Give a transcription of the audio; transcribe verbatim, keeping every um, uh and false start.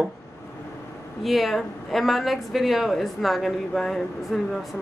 Yeah, and my next video is not gonna be by him. It's gonna be by somebody.